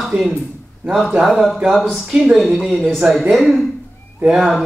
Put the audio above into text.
Nach der Heirat gab es Kinder in den Ehen, es sei denn, der Herr hat